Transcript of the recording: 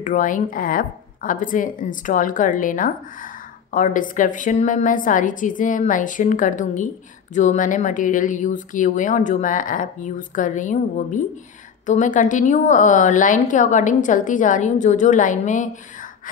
Drawing app, आप इसे install कर लेना और डिस्क्रिप्शन में मैं सारी चीज़ें मेंशन कर दूँगी, जो मैंने मटेरियल यूज़ किए हुए हैं और जो मैं ऐप यूज़ कर रही हूँ वो भी। तो मैं कंटिन्यू लाइन के अकॉर्डिंग चलती जा रही हूँ, जो जो लाइन में।